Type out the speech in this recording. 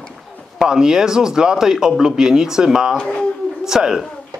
Pan Jezus dla tej oblubienicy ma cel.